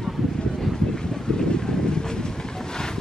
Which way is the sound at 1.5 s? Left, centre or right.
Left.